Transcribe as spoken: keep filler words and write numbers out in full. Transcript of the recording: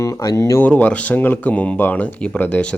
അഞ്ഞൂറ് വർഷങ്ങൾക്ക് മുമ്പാണ് ഈ പ്രദേശത്ത്.